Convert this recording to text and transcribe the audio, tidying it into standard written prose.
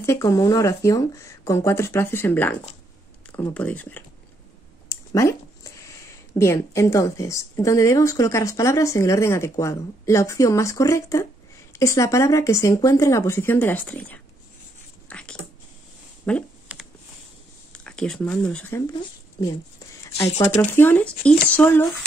Como una oración con cuatro espacios en blanco, como podéis ver. ¿Vale? Bien, entonces, donde debemos colocar las palabras en el orden adecuado. La opción más correcta es la palabra que se encuentra en la posición de la estrella. Aquí, ¿vale? Aquí os mando los ejemplos. Bien, hay cuatro opciones y solo